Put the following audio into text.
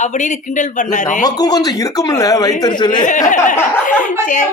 அப்படின்னு கிண்டல் பண்ணாரு. நமக்கும் கொஞ்சம் இருக்கும்ல வயித்தெரிச்சல். சரி.